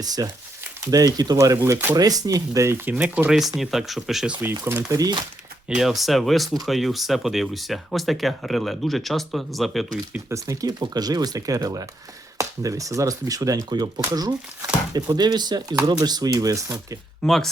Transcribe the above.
Деякі товари були корисні, деякі не корисні, так що пиши свої коментарі. Я все вислухаю, все подивлюся. Ось таке реле. Дуже часто запитують підписники, покажи ось таке реле. Дивися, зараз тобі швиденько його покажу. Ти подивишся і зробиш свої висновки. Макс.